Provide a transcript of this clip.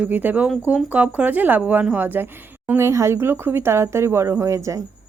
এবং খুব কম খরচে লাভবান হওয়া যায় এবং এই হাঁসগুলো খুবই তাড়াতাড়ি বড় হয়ে যায়।